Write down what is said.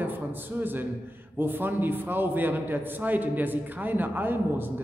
Der Französin, wovon die Frau während der Zeit, in der sie keine Almosen